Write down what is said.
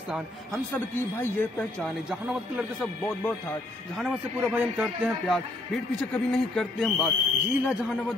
हम सब की भाई ये पहचान है। जहानाबाद के लड़के सब बहुत बहुत हार्ड, जहानाबाद से पूरा भाई हम करते हैं प्यार, पीठ पीछे कभी नहीं करते हम बात। जिला जहानाबाद।